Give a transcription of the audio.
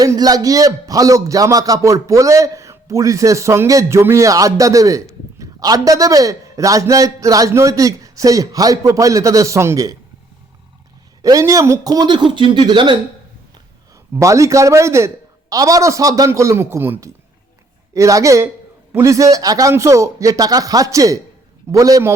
লাগিয়ে ভালো জামা কাপড় পরে পুলিশের সঙ্গে জমিয়ে আড্ডা দেবে, আড্ডা দেবে রাজনৈতিক সেই হাই প্রোফাইল নেতাদের সঙ্গে। এই নিয়ে মুখ্যমন্ত্রী খুব চিন্তিত, জানেন। বালি কারবারিদের আবারও সাবধান করল মুখ্যমন্ত্রী। এর আগে পুলিশের একাংশ যে টাকা খাচ্ছে বলে।